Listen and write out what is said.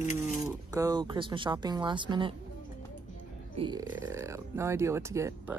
Go Christmas shopping last minute. Yeah, no idea what to get, but.